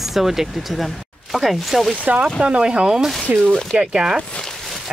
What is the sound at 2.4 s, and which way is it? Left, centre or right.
Speech, right.